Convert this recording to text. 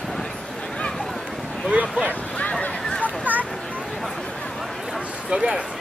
Louis, up play. Go get it.